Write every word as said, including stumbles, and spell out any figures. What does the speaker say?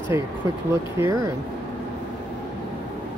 Take a quick look here and.